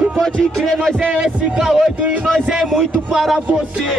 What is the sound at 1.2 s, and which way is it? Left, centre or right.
Speech, centre.